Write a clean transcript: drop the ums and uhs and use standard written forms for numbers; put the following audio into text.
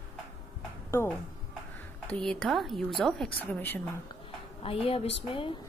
तो ये था use of exclamation mark. आइए अब इसमें।